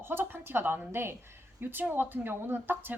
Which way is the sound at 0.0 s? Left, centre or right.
Right.